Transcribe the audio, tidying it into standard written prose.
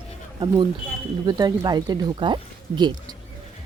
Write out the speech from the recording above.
বিপত্তারিণী বাড়িতে ঢোকার গেট।